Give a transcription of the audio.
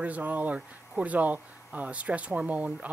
Cortisol or cortisol, stress hormone.